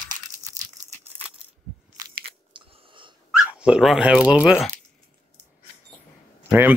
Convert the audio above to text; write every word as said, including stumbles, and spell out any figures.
Let Runt have a little bit. Ram.